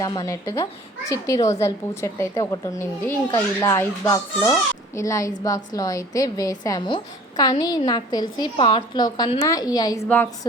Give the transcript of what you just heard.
అన్నట్టుగా చిట్టి రోజాల పువ్వు చెట్టు అయితే ఒకటి ఉండింది. ఇంకా ఇలా ఐస్ బాక్స్లో అయితే వేసాము. కానీ నాకు తెలిసి పాట్లో కన్నా ఈ ఐస్ బాక్స్.